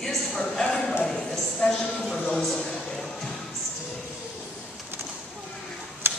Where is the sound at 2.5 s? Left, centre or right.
Centre.